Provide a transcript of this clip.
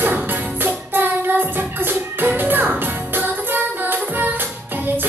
색다른 것 찾고 싶은 너 모두 다 모두 다.